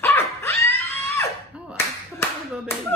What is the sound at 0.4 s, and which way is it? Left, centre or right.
Screaming, centre.